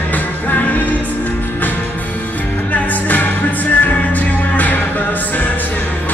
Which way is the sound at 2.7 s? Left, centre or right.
Left.